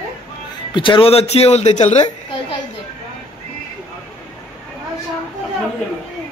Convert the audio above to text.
Picture बहुत अच्छी है बोलते, चल रहे। कल चलते।